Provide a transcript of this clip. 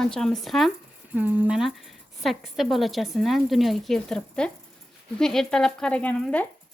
Ilonchamiz ham mana sakkizta bolachasini dunyoga keltiribdi. Bugun ertalab qaraganimda.